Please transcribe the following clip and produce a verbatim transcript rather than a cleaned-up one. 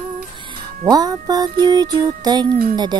Wa pagyoy jutay na.